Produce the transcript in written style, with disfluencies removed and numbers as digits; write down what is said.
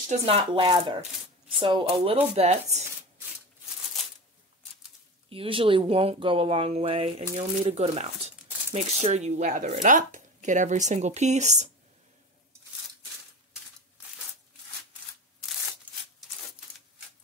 Does not lather, so a little bit usually won't go a long way, and you'll need a good amount. Make sure you lather it up, get every single piece.